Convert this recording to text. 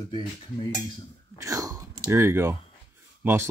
Dave Kamatiesen. There you go. Muscle.